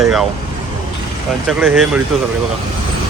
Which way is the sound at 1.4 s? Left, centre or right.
Centre.